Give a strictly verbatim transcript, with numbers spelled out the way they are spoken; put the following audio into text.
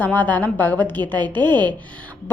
సమాధానం భగవద్గీత అయితే.